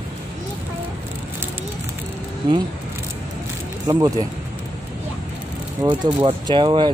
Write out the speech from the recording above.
Lembut ya? Oh, itu buat cewek.